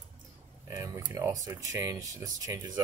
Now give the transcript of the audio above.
And we can also change, this changes